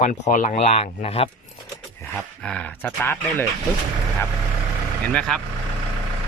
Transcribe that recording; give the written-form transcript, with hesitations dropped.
วันพอลางๆนะครับ สตาร์ทได้เลยปึ๊บนะครับ เห็นไหมครับ